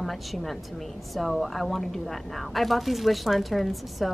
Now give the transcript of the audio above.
Much she meant to me, so I want to do that now. I bought these wish lanterns so